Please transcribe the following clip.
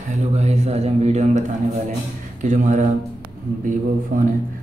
Hello guys, आज हम video में बताने वाले हैं कि जो हमारा वीवो फ़ोन है।